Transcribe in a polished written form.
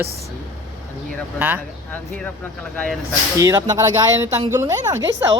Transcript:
Ang hirap ng Ha? Ang hirap ng kalagayan ng Tanggol. Hirap ng kalagayan ni Tanggol ngayon ah, guys ah. Oh.